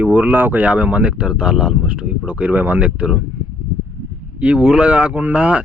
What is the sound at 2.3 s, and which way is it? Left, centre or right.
Speech, right.